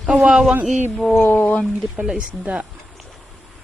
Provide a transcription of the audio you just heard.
Kawawang ibon. Di pala isda.